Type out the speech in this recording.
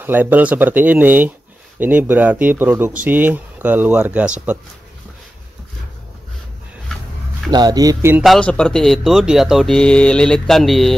Label seperti ini berarti produksi keluarga Sepet. Nah, dipintal seperti itu atau dililitkan di